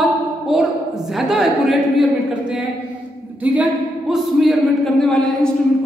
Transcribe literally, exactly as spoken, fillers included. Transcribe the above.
और ज़्यादा accurate measurement करते हैं, ठीक है। उस मेजरमेंट करने वाले इंस्ट्रूमेंट।